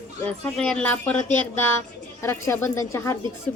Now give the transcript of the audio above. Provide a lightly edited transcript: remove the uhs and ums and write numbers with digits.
सगळ्यांना परत एकदा रक्षाबंधनच्या हार्दिक.